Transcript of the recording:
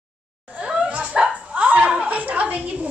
Så er du helt avhengig.